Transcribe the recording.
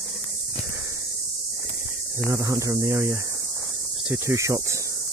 There's another hunter in the area. Just had two shots.